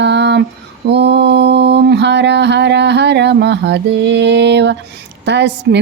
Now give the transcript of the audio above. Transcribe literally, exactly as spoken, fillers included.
ఓం హర హర హర మహదేవ. తస్మిన్.